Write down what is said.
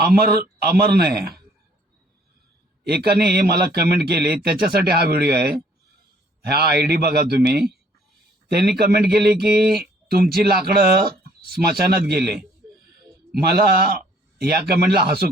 अमर अमर नाही, एकाने मला कमेंट केली, त्याच्यासाठी हा व्हिडिओ आहे. ह्या ID बघा तुम्ही. त्यांनी कमेंट केली की तुमची लाकडं स्मशानात गेले. मला या कमेंटला हसू.